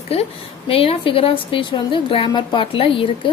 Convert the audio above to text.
மெயினாக figure of speech வந்து grammar பார்ட்டில் இருக்குது.